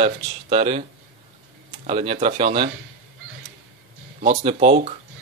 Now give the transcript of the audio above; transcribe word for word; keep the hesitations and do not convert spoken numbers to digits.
F cztery, ale nie trafiony. Mocny poke.